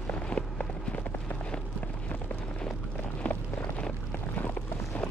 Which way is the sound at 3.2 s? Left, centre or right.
Centre.